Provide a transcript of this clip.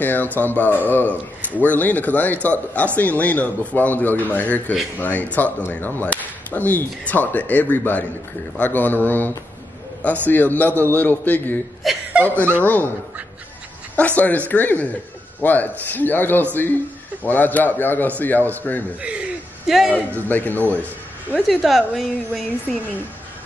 Cam talking about where Lena, cause I ain't talked. I seen Lena before I went to go get my haircut, but I ain't talked to Lena. I'm like, let me talk to everybody in the crib. I go in the room, I see another little figure up in the room. I started screaming. Watch, y'all gonna see. When I drop, y'all gonna see I was screaming. Yeah. I was just making noise. What you thought when you see me?